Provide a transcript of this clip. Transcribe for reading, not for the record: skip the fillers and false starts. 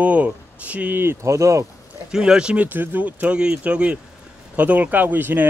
취, 더덕. 지금 열심히 저기 더덕을 까고 계시네.